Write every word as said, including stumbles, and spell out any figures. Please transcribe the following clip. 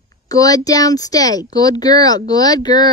Good down, stay. Good girl. Good girl.